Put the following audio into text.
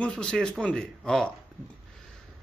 Para você responder. Ó.